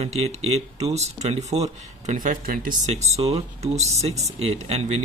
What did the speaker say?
28, 8, 2, 24, 25, 26. So 268, and we